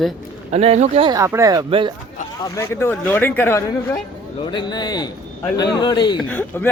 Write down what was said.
અને શું કહેવાય, આપણે અમે કીધું લોડિંગ કરવાનું, શું કહેવાય? લોડિંગ નહીં, અનલોડિંગ. અમે.